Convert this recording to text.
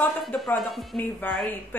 Of the product may vary.